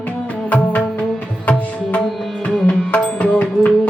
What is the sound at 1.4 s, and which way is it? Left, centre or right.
Music, left.